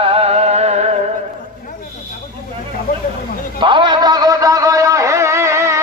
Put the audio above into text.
তবে জাগো জাগো হে।